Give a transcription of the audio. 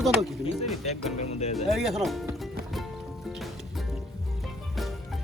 কি তুমি? এক ঘন্টার মধ্যে হয়ে যায়। এই শোনো।